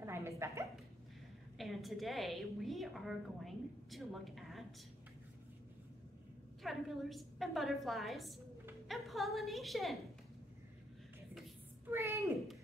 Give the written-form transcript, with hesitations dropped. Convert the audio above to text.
And I'm Miss Becca. And today we are going to look at caterpillars and butterflies and pollination. It's spring.